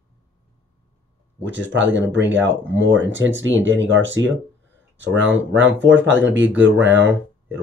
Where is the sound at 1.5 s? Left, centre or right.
Right.